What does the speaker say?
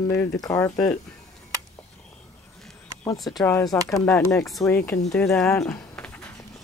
Move the carpet. Once it dries, I'll come back next week and do that.